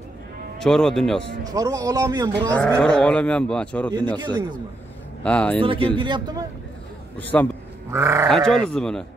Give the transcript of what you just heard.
Chorva dunyosi. Chorva olami ham bor hozir. Chorva olami ham bor, chorva Endi dunyosi. Keldingizmi? Ha, endi keldim. Kelyaptimi? Rustam, qancha oldingiz buni?